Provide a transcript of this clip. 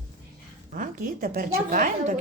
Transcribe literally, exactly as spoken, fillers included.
Так, і тепер чекаємо, доки